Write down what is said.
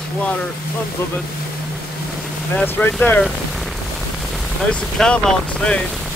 Water, tons of it. And that's right there. Nice and calm out today.